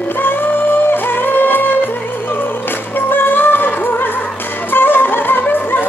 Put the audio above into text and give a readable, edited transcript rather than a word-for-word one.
Maybe if I cry.